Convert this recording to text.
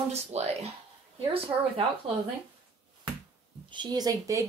On display. Here's her without clothing. She is a big